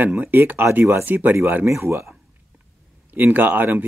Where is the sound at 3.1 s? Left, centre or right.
Right.